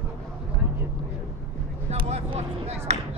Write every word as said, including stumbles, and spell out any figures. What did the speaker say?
Andiamo, eh, forza, dai.